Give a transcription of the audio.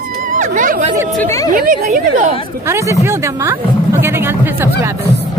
Was it today? Here we go, here we go. How does it feel, Delma, for getting 100 subscribers?